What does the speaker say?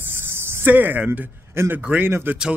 Sand in the grain of the